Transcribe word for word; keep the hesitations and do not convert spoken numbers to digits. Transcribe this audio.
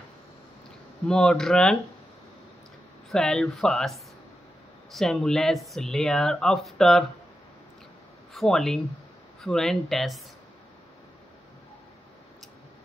Modern Phelps Samuel's lair after falling Fuentes.